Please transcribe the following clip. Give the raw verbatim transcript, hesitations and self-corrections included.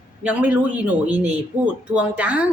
ยังไม่รู้อีโหน่อีเหน่พูดทวงจัง